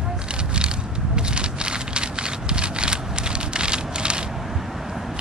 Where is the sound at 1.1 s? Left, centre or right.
Right.